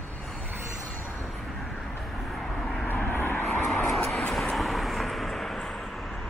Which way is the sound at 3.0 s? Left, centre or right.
Left.